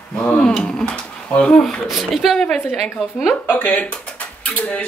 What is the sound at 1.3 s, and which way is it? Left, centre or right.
Speech, centre.